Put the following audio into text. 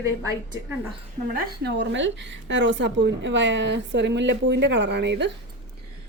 White കണ്ടോ, നമ്മുടെ normal റോസാപ്പൂവിൻ, sorry, മുല്ലപ്പൂവിന്റെ കളറാണ് ഇത്.